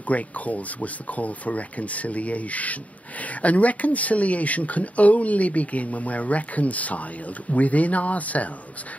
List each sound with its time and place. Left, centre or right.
0.1 s speech: left